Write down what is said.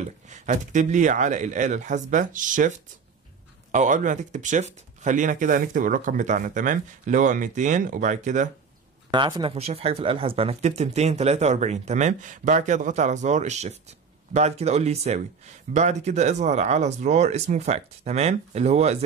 هتكتب لي على الآلة الحاسبة shift، أو قبل ما تكتب shift خلينا كده نكتب الرقم بتاعنا، تمام، اللي هو 200، وبعد كده أنا عارف انك مش شايف حاجة في الآلة الحاسبة، أنا كتبت 243، تمام. بعد كده اضغط على زرار ال shift، بعد كده قول لي يساوي، بعد كده أظهر على زرار اسمه fact، تمام، اللي هو.